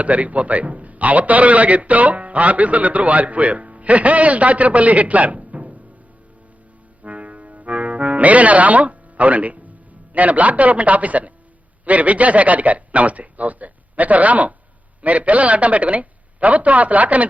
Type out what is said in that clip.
జరిగిపోతాయి. అవతారం ఇలాగ ఎత్తావు, ఆఫీసర్లు ఇద్దరు వారిపోయారు. దాచిరపల్లి హిట్లర్. మీరేనా రాము? అవునండి. నేను బ్లాక్ డెవలప్మెంట్ ఆఫీసర్ని, వీరు విద్యాశాఖ అధికారి. నమస్తే. నమస్తే. మిస్టర్ రాము, మీరు పిల్లల్ని అడ్డం పెట్టుకుని ప్రభుత్వం ఆస్తులు ఆక్రమించ.